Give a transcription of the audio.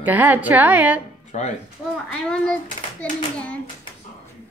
Go ahead, try it. Try it. Well, I want to spin again.